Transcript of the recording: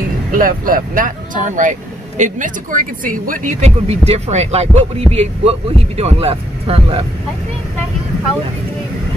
Left, left, not turn right. If Mr. Corey could see, what do you think would be different? Like, what would he be doing? Left, turn left. I think that he would probably be doing.